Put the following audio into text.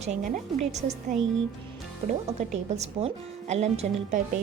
చేయగానే అప్డేట్స్ వస్తాయి. ఇప్పుడు ఒక టేబుల్ స్పూన్ అల్లం వెల్లుల్లిపాయ.